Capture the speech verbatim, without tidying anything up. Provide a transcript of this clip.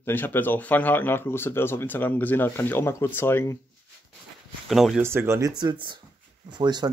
Denn ich habe jetzt auch Fanghaken nachgerüstet, wer das auf Instagram gesehen hat, kann ich auch mal kurz zeigen. Genau, hier ist der Granitsitz, bevor ich es vergesse.